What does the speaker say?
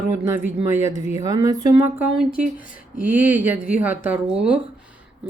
Народна відьма Ядвіга на цьому аккаунті і Ядвіга Таролог.